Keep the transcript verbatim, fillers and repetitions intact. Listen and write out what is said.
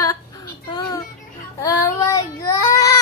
Oh my God!